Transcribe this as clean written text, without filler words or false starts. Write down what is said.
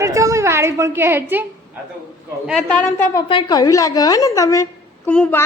ચો મેં વાળી પણ કે હેડ છે. આ તો કહું. એ તારા તારા પપ્પાએ કહ્યું લાગે હે ને તમે કે હું.